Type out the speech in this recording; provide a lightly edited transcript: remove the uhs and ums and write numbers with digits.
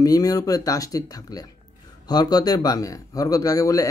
মিমের উপরে তাসদিদ থাকলে হরকতের বামে, হরকত কাকে বলে?